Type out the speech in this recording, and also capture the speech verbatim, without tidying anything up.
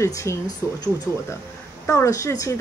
清所著作的。到了世亲。